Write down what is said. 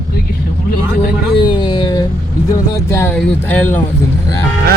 இது வந்து இதில் தான் இது தையல்லாம் வருதுங்களா?